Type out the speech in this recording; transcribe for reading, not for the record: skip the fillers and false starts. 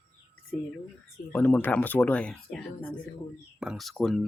สี่รูป โอ้ นิมนต์พระมาสวดด้วย จ้ะ บังสุกุล บังสุกุล